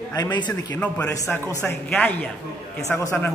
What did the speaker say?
Ahí me dicen de que no, pero esa cosa es Gaia, que esa cosa no es.